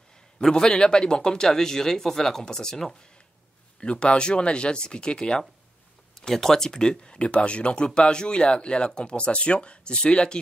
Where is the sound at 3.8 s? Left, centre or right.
Left.